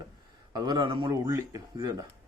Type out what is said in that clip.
അതുപോലെ നമ്മൾ ഉള്ളി ഇത് കണ്ട.